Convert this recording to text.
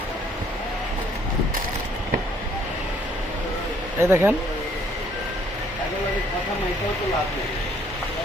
এই দেখেন।